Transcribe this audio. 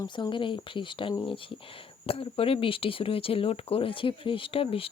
স্যামসংয়ের এই ফ্রিজটা নিয়েছি। তারপরে বৃষ্টি শুরু হয়েছে, লোড করেছি ফ্রিজটা। বৃষ্টি।